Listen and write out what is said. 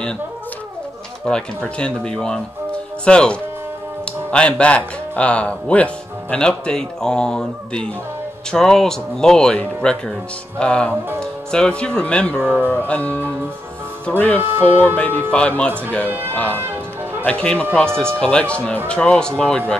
In, but I can pretend to be one. So, I am back with an update on the Charles Lloyd records. So if you remember, 3 or 4, maybe 5 months ago, I came across this collection of Charles Lloyd records.